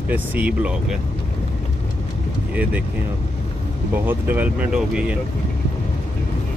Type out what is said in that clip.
पे C block है। ये देखें आप, बहुत डेवलपमेंट हो गई है।